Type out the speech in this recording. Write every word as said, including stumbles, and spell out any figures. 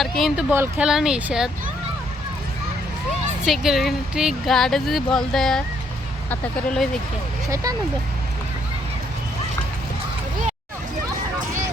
আর কিন্তু বল খেলা নিষেধ। সিকিউরিটি গার্ডে যদি বল দেয়, হাতে করে লই দেখে শয়তান হবে।